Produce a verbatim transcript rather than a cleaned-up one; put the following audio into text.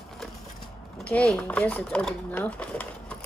Okay, I guess it's open now.